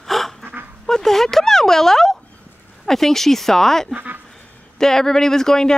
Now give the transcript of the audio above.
What the heck? Come on, Willow. I think she thought that everybody was going down.